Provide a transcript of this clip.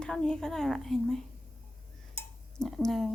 เท่านี้ก็ได้ละเห็นไหม เนี่ยหนึ่ง